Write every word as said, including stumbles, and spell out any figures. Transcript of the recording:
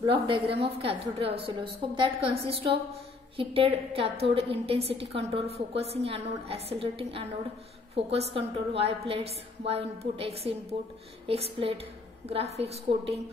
Block diagram of cathode ray oscilloscope that consists of heated cathode, intensity control, focusing anode, accelerating anode, focus control, Y plates, Y input, X input, X plate, graphics coating.